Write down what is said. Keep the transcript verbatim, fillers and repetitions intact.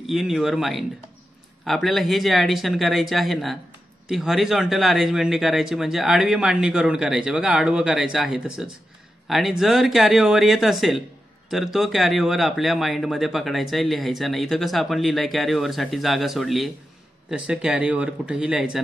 In your mind. आपल्याला हे जे addition करायचे आहे ना, ती हॉरिझॉन्टल अरेंजमेंटने करायची, म्हणजे आडवी मांडणी करून करायची. बघा, आडवं करायचं आहे तसंच. आणि जर कॅरी ओव्हर येत असेल तर तो कॅरी ओव्हर आपल्या माइंडमध्ये पकडायचा आहे, लिहायचा नाही. इथं कसं आपण लिहिलंय, कॅरी ओव्हरसाठी जागा सोडली, तसं कॅरी ओव्हर कुठेही लिहायचा.